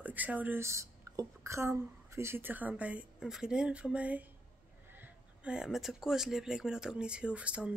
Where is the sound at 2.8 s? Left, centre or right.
Right.